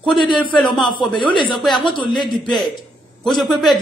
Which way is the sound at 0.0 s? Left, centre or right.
Left.